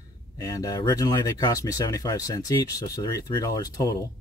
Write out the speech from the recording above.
And originally they cost me 75 cents each, so $3 total.